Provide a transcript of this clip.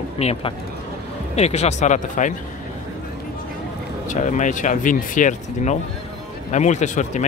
Mie îmi plac. Bine că și asta arată fain. Ce avem aici? Vin fiert din nou. Mai multe sortimente.